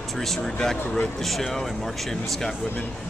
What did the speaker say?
Theresa Rebeck, who wrote the show, and Marc Shaiman and Scott Whitman.